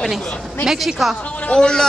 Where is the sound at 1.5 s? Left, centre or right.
Centre.